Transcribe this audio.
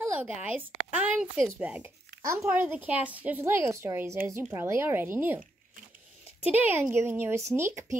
Hello guys, I'm Fizzbag. I'm part of the cast of LEGO Stories, as you probably already knew. Today I'm giving you a sneak peek.